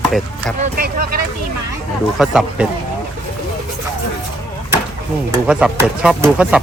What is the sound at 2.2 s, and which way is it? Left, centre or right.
Speech, centre.